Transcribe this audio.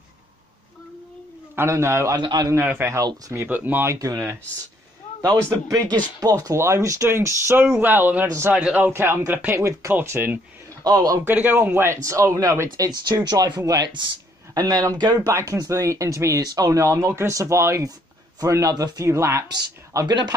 I don't know. I don't know if it helps me, but my goodness. That was the biggest bottle. I was doing so well, and then I decided, okay, I'm going to pick with cotton. Oh, I'm going to go on wets. Oh, no, it's too dry for wets. And then I'm going back into the intermediates. Oh, no, I'm not going to survive for another few laps. I'm going to